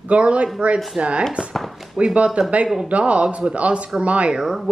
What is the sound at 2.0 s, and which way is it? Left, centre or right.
Speech, right.